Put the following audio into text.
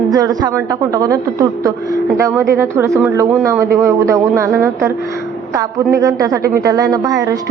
जड सामान टाकून टाकून ना तो तुटतो. आणि त्यामध्ये ना थोडंसं म्हटलं उन्हामध्ये, उद्या ऊन आलं ना तर तापून निघन, त्यासाठी मी त्याला आहे ना बाहेरच.